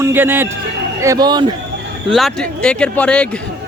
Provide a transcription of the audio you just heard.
Grenade এবং লাঠি একের পর এক।